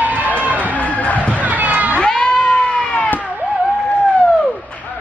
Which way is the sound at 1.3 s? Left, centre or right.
Right.